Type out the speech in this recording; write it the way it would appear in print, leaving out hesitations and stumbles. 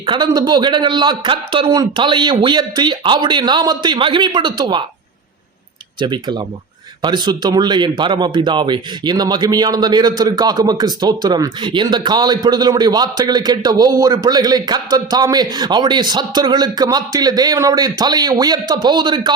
கடந்து போக இடங்கள்லாம் கர்த்தர் உன் தலையை உயர்த்தி அவருடைய நாமத்தை மகிமைப்படுத்துவார். ஜெபிக்கலாமா? பரிசுத்தமுள்ள என் பரமபிதாவே, இந்த மகிமையான இந்த நேரத்திற்காக உமக்கு ஸ்தோத்திரம். இந்த காலை பொழுதில் உம்முடைய வார்த்தைகளை கேட்ட ஒவ்வொரு பிள்ளைகளை கர்த்தர் தாமே அவருடைய சத்துருக்களுக்கு மத்தியில் தேவன் அவருடைய தலையை உயர்த்த போவதற்காக.